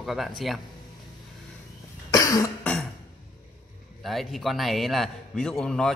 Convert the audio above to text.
Các bạn xem. Đấy, thì con này là ví dụ nó.